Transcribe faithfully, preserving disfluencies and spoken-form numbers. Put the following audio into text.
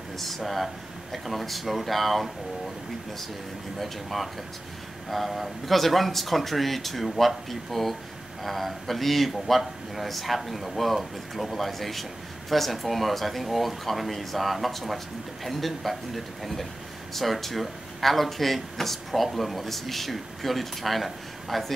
This uh, economic slowdown or the weakness in emerging markets, uh, because it runs contrary to what people uh, believe or what you know is happening in the world with globalization. First and foremost, I think all economies are not so much independent but interdependent. So to allocate this problem or this issue purely to China, I think.